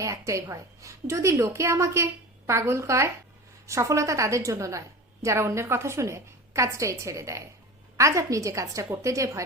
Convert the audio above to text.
একটাই ভয়, যদি লোকে আমাকে পাগল কয়। সফলতা তাদের জন্য নয় যারা অন্যের কথা শুনে কাজটাই ছেড়ে দেয়। আজ আপনি যে কাজটা করতে যে ভয়